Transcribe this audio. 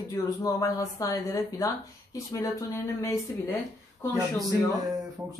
Gidiyoruz normal hastanelere filan. Hiç melatoninin M'si bile konuşulmuyor. Ya bizim fonksiyon